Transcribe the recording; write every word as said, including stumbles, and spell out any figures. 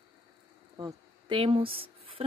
Ó, temos